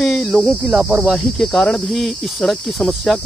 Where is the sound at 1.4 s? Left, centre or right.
Centre.